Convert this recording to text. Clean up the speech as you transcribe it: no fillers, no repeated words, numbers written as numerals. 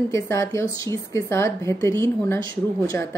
के साथ या उस चीज़ के साथ बेहतरीन होना शुरू हो जाता।